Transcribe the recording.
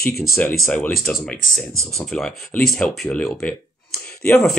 She can certainly say, well, this doesn't make sense or something like that. At least help you a little bit. The other thing